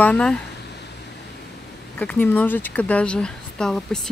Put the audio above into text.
Она как немножечко даже стала посильнее.